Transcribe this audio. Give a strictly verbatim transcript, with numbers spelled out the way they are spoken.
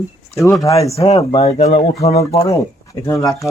এগুলো টাইলস, হ্যাঁ, বা এখানে উঠানোর পরে এখানে রাখা।